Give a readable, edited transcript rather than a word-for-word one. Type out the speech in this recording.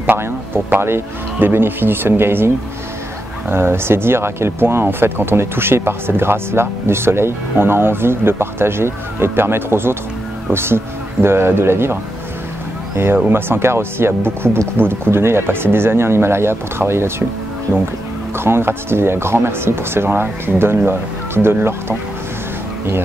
Pas rien pour parler des bénéfices du sungazing. C'est dire à quel point, en fait, quand on est touché par cette grâce-là du soleil, on a envie de partager et de permettre aux autres aussi de la vivre. Et Uma Sankar aussi a beaucoup, beaucoup, beaucoup donné. Il a passé des années en Himalaya pour travailler là-dessus. Donc, grande gratitude et un grand merci pour ces gens-là qui donnent leur temps. Et